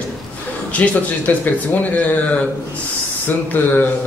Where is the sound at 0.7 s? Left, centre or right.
Left.